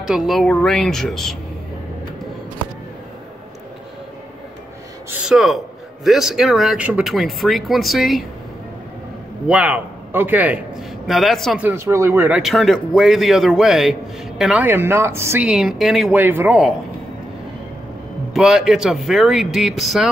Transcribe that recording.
The lower ranges. So this interaction between frequency, wow, okay. Now that's something that's really weird. I turned it way the other way and I am not seeing any wave at all. But it's a very deep sound.